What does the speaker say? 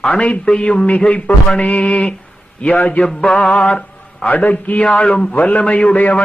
அனைத்தையும் மிகைப்பவனே. யா ஜப்பார், அடக்கியாளும் வல்லமையுடையவனே.